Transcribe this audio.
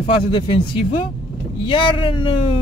Fază defensivă, iar în